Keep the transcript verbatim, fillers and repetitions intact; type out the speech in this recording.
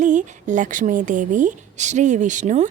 Lakshmidevi, Shri Vishnu.